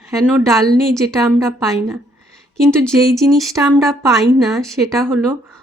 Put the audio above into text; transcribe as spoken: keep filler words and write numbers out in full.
হেন ডাল নেই যেটা আমরা পাই না। কিন্তু যেই জিনিসটা আমরা পাই না সেটা হলো।